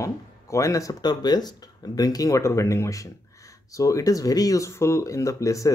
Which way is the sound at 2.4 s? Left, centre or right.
Left.